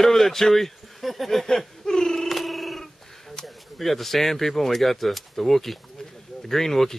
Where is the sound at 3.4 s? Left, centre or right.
Centre.